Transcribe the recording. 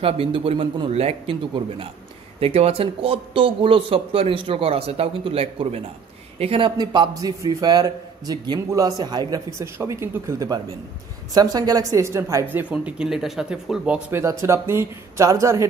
বিন্দু পরিমাণ কোনো ল্যাগ কিন্তু করবে না। দেখতে পাচ্ছেন কতগুলো সফটওয়্যার ইনস্টল করা আছে, তাও কিন্তু ল্যাগ করবে না। এখানে আপনি PUBG, free fire যে গেমগুলো আছে হাই গ্রাফিক্সের সবই কিন্তু খেলতে পারবেন। স্যামসাং গ্যালাক্সি S10 5G ফোনটি কিনলে এটার সাথে ফুল বক্স পেয়ে যাচ্ছেন আপনি, চার্জার, হেড।